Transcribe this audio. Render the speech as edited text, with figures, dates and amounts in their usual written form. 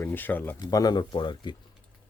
ইনশাআল্লাহ, বানানোর পর আর কি।